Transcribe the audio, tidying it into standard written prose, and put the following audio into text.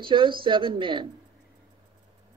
Chose seven men.